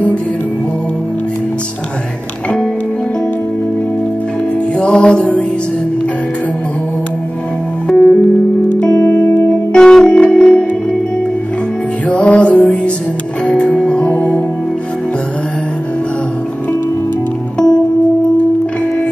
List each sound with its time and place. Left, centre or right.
4.7 s music: left
7.9 s music: left
9.7 s music: centre
12.1 s music: left